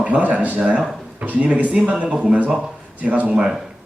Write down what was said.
변하지 않으시잖아요. 주님에게 쓰임 받는 거 보면서 제가 정말.